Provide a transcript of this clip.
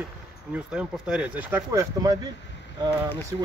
Не устаем повторять. Значит, такой автомобиль на сегодня.